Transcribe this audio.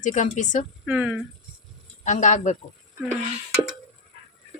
Chicken piece. ಹಂಗಾಗಬೇಕು.